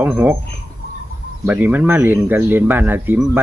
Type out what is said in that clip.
26 บัดนี้มันมาเล่นกัน เล่นบ้านอาติ๋ม